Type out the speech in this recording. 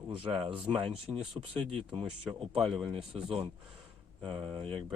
Вже зменшені субсидії, тому що опалювальний сезон якби.